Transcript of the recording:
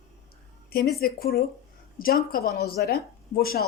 Temiz ve kuru cam kavanozlara boşaltıyorum.